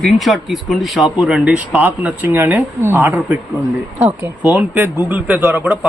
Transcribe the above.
Screen shot తీసుకోండి, shop రండి. Stock నచ్చంగానే order పెట్టుకోండి. PhonePe, Google pay ద్వారా కూడా.